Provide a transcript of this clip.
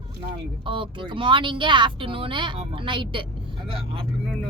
நான்கு. Okay, morning, afternoon, ஆமா. Night. அதான் ஆஃப்டர்நூன்.